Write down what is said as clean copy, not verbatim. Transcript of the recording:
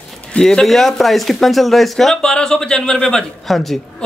ये भैया प्राइस कितना चल रहा है इसका? सिर्फ 1295 रुपये भाजी। हाँ जी।